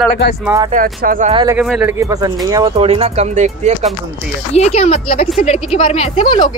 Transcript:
लड़का स्मार्ट है, अच्छा सा है, लेकिन मुझे लड़की पसंद नहीं है। वो थोड़ी ना कम देखती है, कम सुनती है। ये क्या मतलब है, किसी लड़की के बारे में ऐसे बोलोगे?